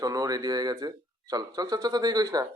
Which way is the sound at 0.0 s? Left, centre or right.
Right.